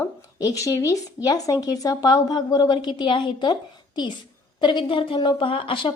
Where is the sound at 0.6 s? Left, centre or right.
Left.